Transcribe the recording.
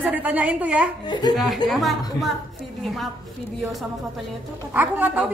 Bisa ditanyain tuh ya. Nah, ya. Uma, video, maaf, video sama fotonya itu katanya Aku nggak tahu.